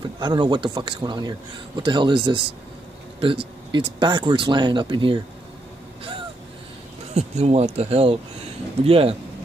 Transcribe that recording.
I don't know what the fuck's going on here. What the hell is this? But it's backwards land up in here. What the hell? But yeah.